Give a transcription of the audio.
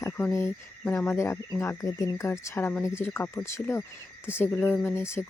এখন এই মানে আমাদের আগের দিনকার ছাড়া মানে কিছু কিছু কাপড় ছিল, তো সেগুলো মানে।